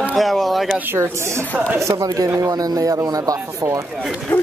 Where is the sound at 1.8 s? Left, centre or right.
Right.